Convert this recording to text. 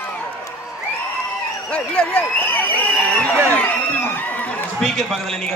Speaker பக்கத்துல.